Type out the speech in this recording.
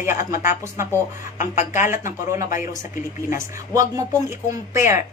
At matapos na po ang pagkalat ng coronavirus sa Pilipinas. Huwag mo pong i-compare.